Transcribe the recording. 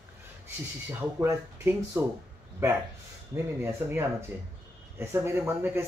She she she, how could I think so bad? नहीं नहीं नहीं, ऐसा नहीं आना चाहिए, ऐसा मेरे मन में कैसे।